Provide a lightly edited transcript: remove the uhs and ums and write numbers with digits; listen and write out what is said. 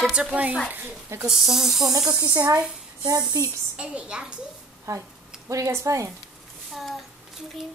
Kids are playing. Nicholas is in school. Nicholas, can you say hi? Say hi to the peeps. Is it yucky? Hi. What are you guys playing?